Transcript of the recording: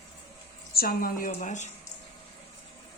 Canlanıyorlar.